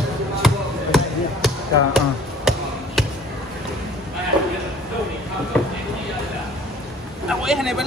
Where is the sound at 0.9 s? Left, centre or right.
Centre.